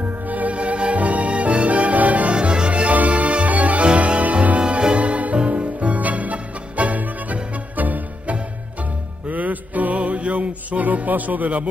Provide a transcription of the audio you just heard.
Estoy a un solo paso del amor.